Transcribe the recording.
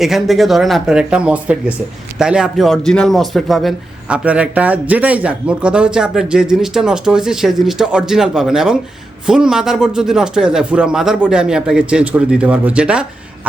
এখান থেকে ধরেন আপনার একটা মসফেট গেছে, তাহলে আপনি অরিজিনাল মসফেট পাবেন। আপনার একটা যেটাই যাক, মোট কথা হচ্ছে আপনার যে জিনিসটা নষ্ট হয়েছে সেই জিনিসটা অরিজিনাল পাবেন। এবং ফুল মাদারবোর্ড যদি নষ্ট হয়ে যায়, পুরো মাদারবোর্ডে আমি আপনাকে চেঞ্জ করে দিতে পারবো, যেটা।